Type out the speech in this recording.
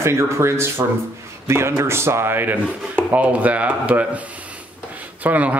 Fingerprints from the underside and all of that, but so I don't know how.